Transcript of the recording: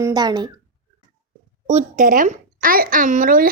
എന്താണ്? ഉത്തരം അൽ അമ്രുൽ.